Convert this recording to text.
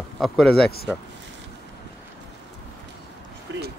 Akkor ez extra. Sprint.